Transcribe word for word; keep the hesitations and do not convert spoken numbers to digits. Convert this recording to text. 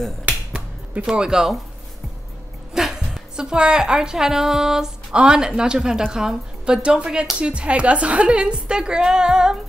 Before we go, support our channels on nacho fam dot com, but don't forget to tag us on Instagram.